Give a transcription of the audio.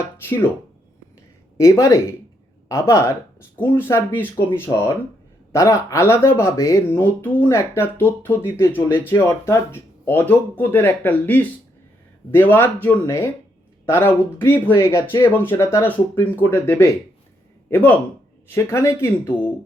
ছিল। এবারে আবার school service commission তারা আলাদাভাবে নতুন একটা তথ্য দিতে চলেছে, অর্থাৎ অযোগ্যদের একটা লিস্ট দেওয়ার জন্যে তারা উদ্গ্রীব হয়ে গেছে এবং সেটা তারা সুপ্রিম কোর্টে দেবে। এবং সেখানে কিন্তু